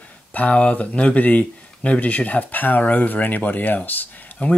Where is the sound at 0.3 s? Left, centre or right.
Left.